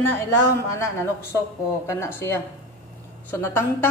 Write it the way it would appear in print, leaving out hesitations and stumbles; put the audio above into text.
Na ilawom ana naluksok ko kana siya. So natangtang.